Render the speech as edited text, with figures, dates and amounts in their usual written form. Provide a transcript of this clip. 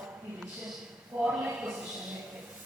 തിരിച്ച് four leg പൊസിഷനിലേക്ക്.